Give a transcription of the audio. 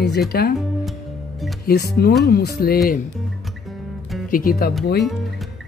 যেটা হিসনুল মুসলিম একটি কিতাব বই।